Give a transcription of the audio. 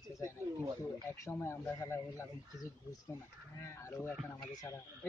চায় না, কিন্তু এক সময় আমরা ছাড়া ও কিছু বুঝতো না, আর ও এখন আমাদের ছাড়া।